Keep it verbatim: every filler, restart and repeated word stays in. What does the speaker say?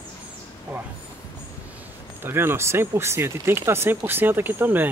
Ó. Tá vendo? Ó, cem por cento. E tem que estar cem por cento aqui também.